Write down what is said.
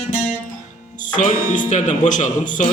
Sol üst telden boşaldım. Sol.